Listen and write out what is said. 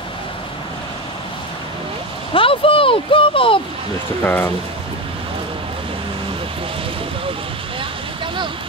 Hou vol, kom op! Rustig aan. Ja, dat kan ook.